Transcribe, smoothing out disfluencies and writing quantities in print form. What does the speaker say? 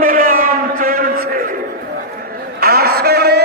আন্দোলন চলছে। আসলে।